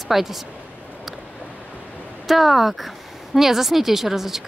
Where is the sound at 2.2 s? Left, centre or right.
Centre.